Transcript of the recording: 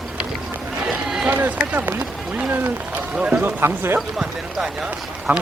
우산을 살짝 올리면은 이거 방수예요? 안 되는 거 아니야?